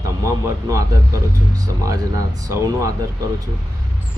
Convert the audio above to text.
તમામ વર્ગનો આદર કરું છું, સમાજના સૌનો આદર કરું છું.